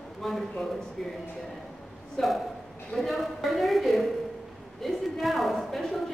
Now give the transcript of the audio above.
wonderful experience in it. So, without further ado, this is now a special.